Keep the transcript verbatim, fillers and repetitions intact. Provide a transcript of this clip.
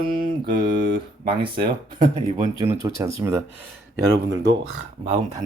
그 망했어요. 이번 주는 좋지 않습니다. 여러분들도 마음 단.